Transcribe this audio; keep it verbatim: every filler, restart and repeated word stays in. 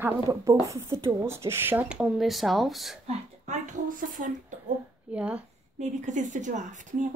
But both of the doors just shut on themselves. Right, I closed the front door. Yeah. Maybe because it's the draft. Me.